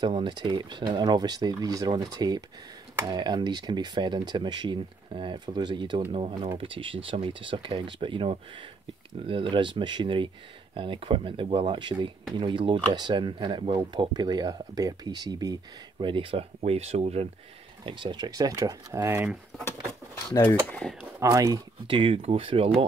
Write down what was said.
Still on the tape, and obviously these are on the tape, and these can be fed into a machine. For those that you don't know, I know I'll be teaching some of you to suck eggs, but you know, there is machinery and equipment that will actually, you know, you load this in and it will populate a bare PCB ready for wave soldering, etc., etc. Now, I do go through a lot.